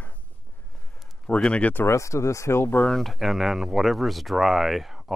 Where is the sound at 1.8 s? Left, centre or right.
Left.